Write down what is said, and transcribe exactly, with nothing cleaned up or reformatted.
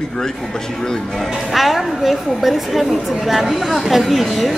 Be grateful, but she's really not. I am grateful, but it's heavy to grab. You know how heavy it is?